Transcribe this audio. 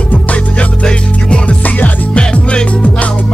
From place the other day, you wanna see how these Mac play? I don't.